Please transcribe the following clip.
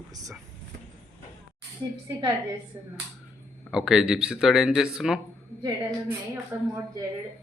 Gypsy cut చేస్తున్నా. Okay, జిప్సీతో ఏం చేస్తున్నావు? జడలు ఉన్నాయి, ఒక మూడు జడలు.